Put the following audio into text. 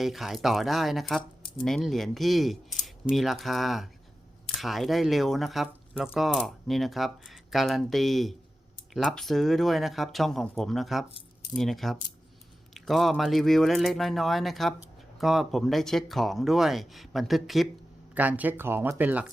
ขายต่อได้นะครับ เน้นเหรียญที่มีราคา ขายได้เร็วนะครับ แล้วก็นี่นะครับ การันตี รับซื้อด้วยนะครับ ช่องของผมนะครับ นี่นะครับ ก็มารีวิวเล็กๆน้อยๆนะครับ ก็ผมได้เช็คของด้วยบันทึกคลิปการเช็คของไว้เป็นหลัก